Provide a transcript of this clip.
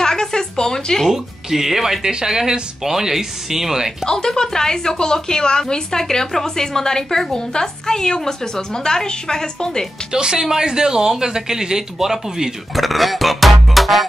Chagas Responde. O quê? Vai ter Chagas Responde? Aí sim, moleque. Há um tempo atrás eu coloquei lá no Instagram pra vocês mandarem perguntas. Aí algumas pessoas mandaram e a gente vai responder. Então, sem mais delongas, daquele jeito, bora pro vídeo.